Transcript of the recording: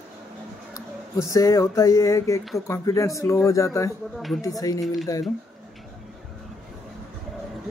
उससे होता ये है कि एक तो कॉन्फिडेंस लो हो जाता है, गुट्टी सही नहीं मिलता है तो।